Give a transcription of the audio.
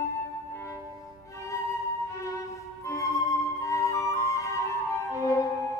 (no speech)